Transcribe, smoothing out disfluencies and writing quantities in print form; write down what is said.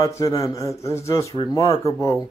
Watch it, and it's just remarkable.